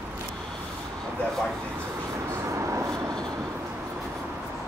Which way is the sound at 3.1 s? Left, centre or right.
Centre.